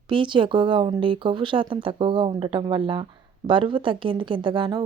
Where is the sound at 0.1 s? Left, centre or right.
Centre.